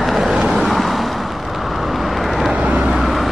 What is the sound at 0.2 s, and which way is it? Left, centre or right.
Vehicle, right.